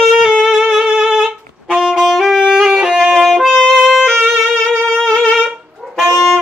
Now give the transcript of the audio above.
(no speech)